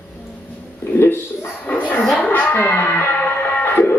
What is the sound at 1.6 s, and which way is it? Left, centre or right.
Dog, left.